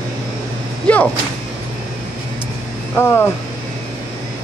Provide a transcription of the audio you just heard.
Yo.